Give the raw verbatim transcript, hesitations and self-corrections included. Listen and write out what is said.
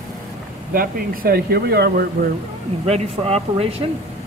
That being said, here we are, we're, we're ready for operation.